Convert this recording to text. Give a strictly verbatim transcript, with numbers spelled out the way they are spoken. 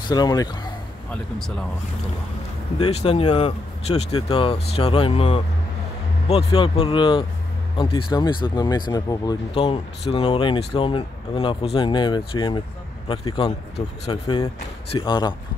Selam aleikum. Aleikum selam wa rahmetullah. Deshta një çështje ta sqarojmë. Bëhet fjalë për anti-islamistët në mesin e popullit tonë, të cilët na urrejnë Islamin dhe na akuzojnë neve që jemi praktikantë të kësaj feje si arab.